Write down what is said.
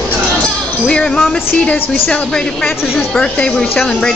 We are at Mamacitas. We celebrated Francis's birthday. We celebrated.